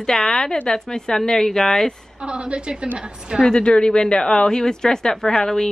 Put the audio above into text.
Dad, that's my son there, you guys. Oh, they took the mask off. Through the dirty window. Oh, he was dressed up for Halloween.